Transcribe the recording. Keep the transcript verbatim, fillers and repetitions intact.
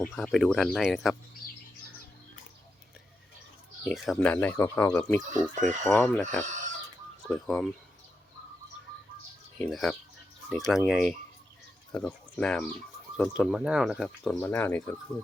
ผมพาไปดูด้านในนะครับ นี่ครับด้านในของเรากับมีปลูกกล้วยหอมนะครับ กล้วยหอม นี่นะครับ นี่กลางใหญ่ แล้วก็รดน้ำส่วนต้นมะนาวนะครับต้นมะนาวนี่ก็คือ